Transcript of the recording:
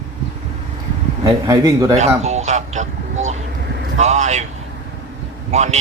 ให้วิ่งตัวใดครับ จับคู่ครับจับคู่ขอให้งวดนี้